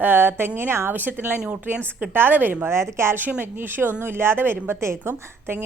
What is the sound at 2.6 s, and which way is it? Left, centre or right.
Speech, right.